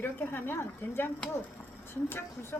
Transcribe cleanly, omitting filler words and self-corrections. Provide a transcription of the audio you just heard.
이렇게 하면 된장국 진짜 불쑥.